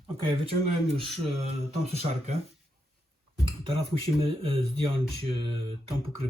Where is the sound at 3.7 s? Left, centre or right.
Centre.